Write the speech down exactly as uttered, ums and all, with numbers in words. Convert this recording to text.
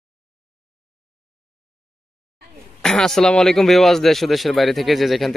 আসসালামু আলাইকুম ভিউয়ার্স, দেশ ও দেশের বাইরে থেকে যে যেখান।